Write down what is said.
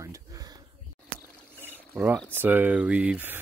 Alright, so we've